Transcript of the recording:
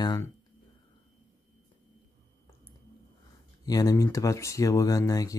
Yana 1000 ta подписчик bo'lgandan keyin.